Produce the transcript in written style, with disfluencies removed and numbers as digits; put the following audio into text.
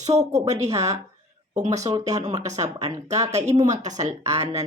Suko ba diha ug masultihan o makasab-an ka kay imo man kasalanan.